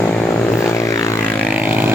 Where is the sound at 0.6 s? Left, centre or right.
Left.